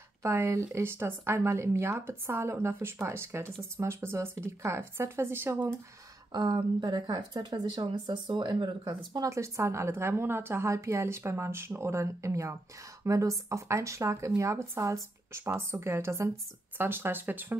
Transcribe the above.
Weil ich das einmal im Jahr bezahle und dafür spare ich Geld. Das ist zum Beispiel sowas wie die Kfz-Versicherung. Bei der Kfz-Versicherung ist das so, entweder du kannst es monatlich zahlen, alle 3 Monate, halbjährlich bei manchen oder im Jahr. Und wenn du es auf einen Schlag im Jahr bezahlst, sparst du Geld. Das sind 20, 30, 40,